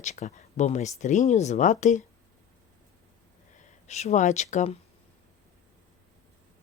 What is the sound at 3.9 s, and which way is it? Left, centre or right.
Speech, left.